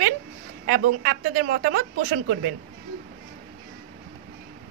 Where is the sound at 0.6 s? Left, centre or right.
Right.